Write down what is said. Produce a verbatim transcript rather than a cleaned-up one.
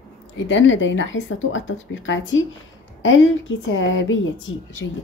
إذن لدينا حصة التطبيقات الكتابية. جيد.